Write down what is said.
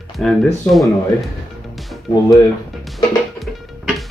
And this solenoid will live